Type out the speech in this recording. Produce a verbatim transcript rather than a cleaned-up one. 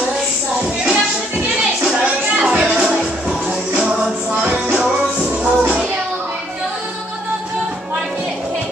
Hurry up to the beginning. Hurry up. Go, go, go, go, go, go. Mark it.